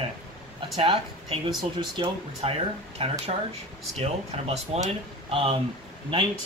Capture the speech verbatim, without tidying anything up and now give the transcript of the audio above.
Okay. Attack, Penguin Soldier skill, retire, countercharge, skill, counterblast one, um, nineteen.